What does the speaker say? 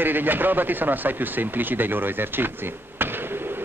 Degli acrobati sono assai più semplici dei loro esercizi.